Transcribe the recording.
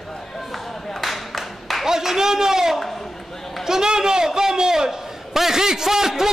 Vai, João Nuno! João Nuno, vamos! Vai, Henrique, forte pelo